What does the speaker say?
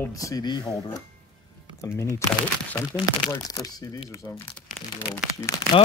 Old CD holder. It's a mini tote or something. It's like for CDs or something. It's a little cheap.